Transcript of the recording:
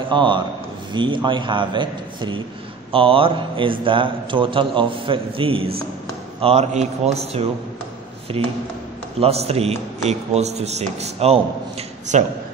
R. V, I have it, 3. R is the total of these. R equals to 3 plus 3 equals to 6 ohm. So